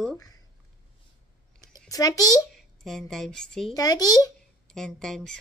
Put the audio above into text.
20. 10 times 3. 30. 10 times